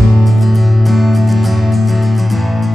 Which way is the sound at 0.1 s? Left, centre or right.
Centre.